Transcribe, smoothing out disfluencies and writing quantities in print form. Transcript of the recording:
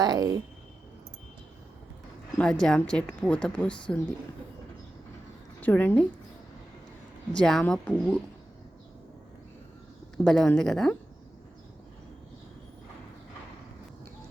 Bye. మా జామ చెట్టు పూత పూస్తుంది చూడండి. జామ పువ్వు భలే ఉంది కదా.